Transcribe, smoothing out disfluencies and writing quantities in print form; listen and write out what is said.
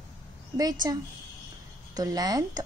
बेचा। तो लेंथ।